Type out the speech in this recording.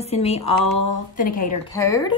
Send me authenticator code.